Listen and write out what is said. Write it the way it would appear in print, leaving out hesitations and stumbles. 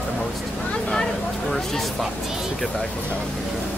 The most touristy spot to get the Eiffel Tower picture.